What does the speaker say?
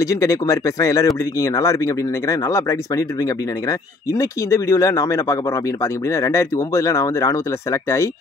Legend Kanyakumari பேசுகிறேன். எல்லாரும் எப்படி இருக்கீங்க? நல்லா இருப்பீங்க அப்படின்னு நினைக்கிறேன். நல்லா ப்ராக்டிஸ் பண்ணிட்டு இருப்பீங்க அப்படின்னு நினைக்கிறேன். இன்னைக்கு இந்த வீடியோவில் நாம என்ன பார்க்க போகிறோம் அப்படின்னு பார்த்தீங்க அப்படின்னா, 2009 நான் வந்து ராணுவத்தில் செலக்ட் ஆகி